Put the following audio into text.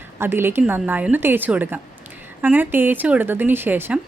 അതിലേക്ക് നന്നായി ഒന്ന് തേച്ച് കൊടുക്കാം. അങ്ങനെ തേച്ച് കൊടുത്തതിന് ശേഷം